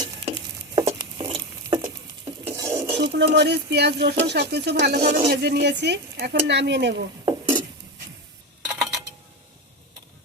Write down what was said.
শুকনো মরিচ, পেঁয়াজ, রসুন সবকিছু ভালোভাবে ভেজে নিয়েছি, এখন নামিয়ে নেব।